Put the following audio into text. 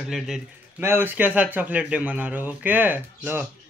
Chocolate दे दी, मैं उसके साथ चॉकलेट डे मना रहा हूँ। ओके लो।